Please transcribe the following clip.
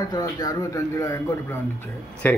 1965 எங்கோட்டு வந்துச்சு. சரி.